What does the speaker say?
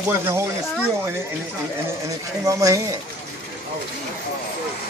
Wasn't holding still, and it came out my hand.